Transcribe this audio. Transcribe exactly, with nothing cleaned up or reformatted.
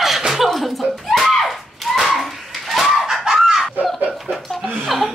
그러면서.